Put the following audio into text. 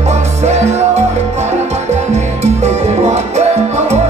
Pa'l cielo voy para Marcané, llego a Cueva voy.